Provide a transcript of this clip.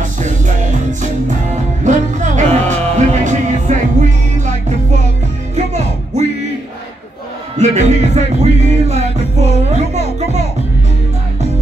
Should let you know. Let 'em know. Let me hear you say we like the fuck. Come on, we. Let me hear you say we like the fuck. Come on, come on.